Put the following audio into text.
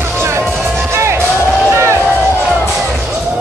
Hey! Hey!